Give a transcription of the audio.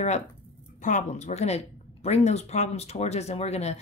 up problems. We're going to bring those problems towards us, and we're going to